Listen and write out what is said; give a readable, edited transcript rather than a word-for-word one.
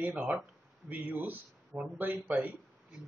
A0, we use 1 by pi.